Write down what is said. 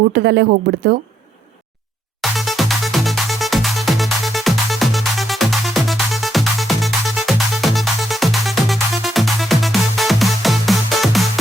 ಊಟದಲ್ಲೇ ಹೋಗ್ಬಿಡ್ತು.